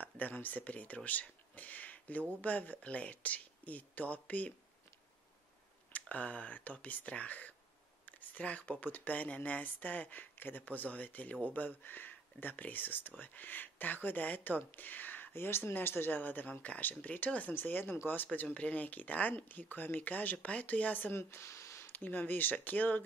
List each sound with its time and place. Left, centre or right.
0.0 s speech: left
5.9 s speech: left
8.0 s a sound: left
8.8 s speech: left
15.3 s speech: left
21.1 s speech: left
21.9 s speech: left